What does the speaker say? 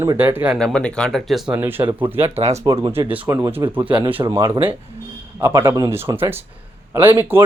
మీరు డైరెక్ట్గా ఆ నెంబర్ని కాంటాక్ట్ చేస్తున్న అన్ని విషయాలు పూర్తిగా ట్రాన్స్పోర్ట్ గురించి, డిస్కౌంట్ గురించి మీరు పూర్తిగా అన్ని విషయాలు మాట్లాడుకుని ఆ పట్టాపుంజుని తీసుకోండి ఫ్రెండ్స్. అలాగే మీ కోడి.